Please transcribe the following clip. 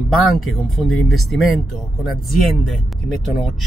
Banche, con fondi di investimento, con aziende che mettono